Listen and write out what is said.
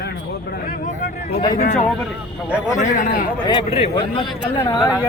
5 ನಿಮಿಷ ಹೋಗ್ಬರ್ರಿ. ಏ ಬಿಡ್ರಿ. ಅಲ್ಲಣ್ಣ.